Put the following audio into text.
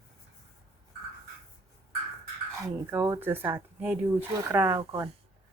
นี่เขาจะสาธิตให้ดูชั่วคราวก่อน